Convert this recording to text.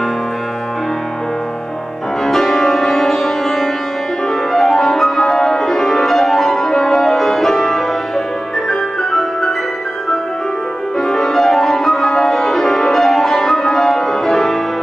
(no speech)